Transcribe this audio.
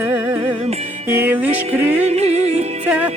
і лиш криниця.